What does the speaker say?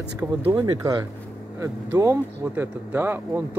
Домика, дом вот этот, да, он